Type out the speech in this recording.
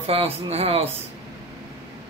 House in the house.